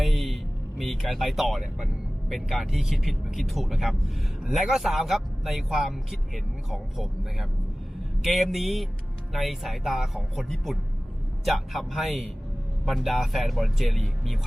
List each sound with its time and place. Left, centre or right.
0.0 s music: centre
0.8 s speech: centre